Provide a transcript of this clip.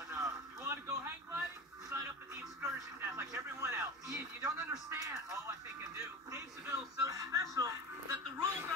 No. You want to go hang gliding? Sign up at the excursion desk like everyone else. Ian, you don't understand. Oh, I think I do. Dave Seville's so special that the rules